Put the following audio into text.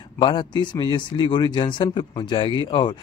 12:30 में ये सिलीगुड़ी जंक्शन पे पहुंच जाएगी और।